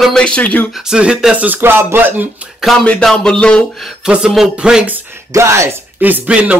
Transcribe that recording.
Make sure you hit that subscribe button. Comment down below for some more pranks. Guys, it's been the